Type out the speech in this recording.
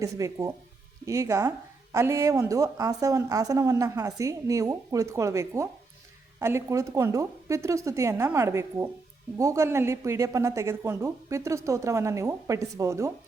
ಪಠಿಸಬೇಕು. ಈಗ ಅಲ್ಲಿಯೇ ಒಂದು ಆಸನವನ್ನು ಹಾಸಿ ನೀವು ಕುಳಿತುಕೊಳ್ಬೇಕು. ಅಲ್ಲಿ ಕುಳಿತುಕೊಂಡು ಪಿತೃಸ್ತುತಿಯನ್ನು ಮಾಡಬೇಕು. ಗೂಗಲ್ನಲ್ಲಿ PDF ಅನ್ನು ತೆಗೆದುಕೊಂಡು ಪಿತೃಸ್ತೋತ್ರವನ್ನು ನೀವು ಪಠಿಸ್ಬೋದು.